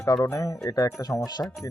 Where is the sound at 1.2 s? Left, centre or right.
Left.